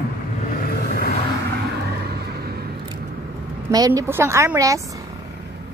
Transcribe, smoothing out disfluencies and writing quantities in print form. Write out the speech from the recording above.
Mayroon din po siyang armrest.